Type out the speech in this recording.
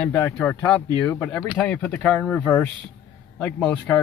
And back to our top view, but every time you put the car in reverse, like most cars,